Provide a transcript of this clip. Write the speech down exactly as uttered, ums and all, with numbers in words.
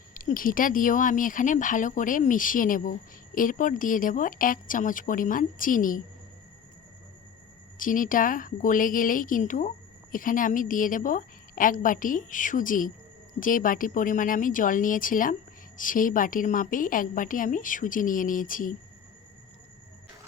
ঘিটা দিয়েও আমি এখানে ভালো করে মিশিয়ে নেব। এরপর দিয়ে দেব এক চামচ পরিমাণ চিনি। চিনিটা গলে গেলেই কিন্তু এখানে আমি দিয়ে দেব এক বাটি সুজি। যেই বাটি পরিমাণে আমি জল নিয়েছিলাম সেই বাটির মাপেই এক বাটি আমি সুজি নিয়ে নিয়েছি।